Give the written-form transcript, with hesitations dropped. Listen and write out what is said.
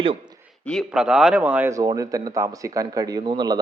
ഈ പ്രധാനമായ സോണിൽ തന്നെ താമസിക്കാൻ കഴിയുന്നു എന്നുള്ളതാണ്.